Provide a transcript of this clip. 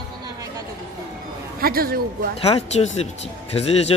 它就是乌龟。它就是，可是就。